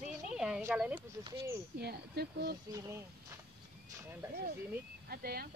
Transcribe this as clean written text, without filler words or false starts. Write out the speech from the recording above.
Ini ya, kalau ini Bu Susi. Ya, cukup. Bu Susi ini. Ya, Mbak Susi ini. Ada yang